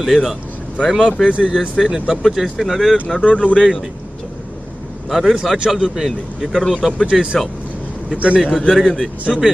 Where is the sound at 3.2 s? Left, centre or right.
Left.